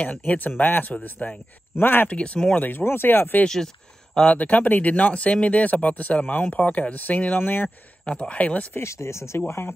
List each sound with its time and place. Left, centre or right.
0.0 s speech: left
1.8 s speech: left
2.0 s speech: left
2.5 s speech: left
3.4 s speech: centre
4.4 s speech: left
8.0 s speech: centre
8.7 s speech: left
9.5 s speech: left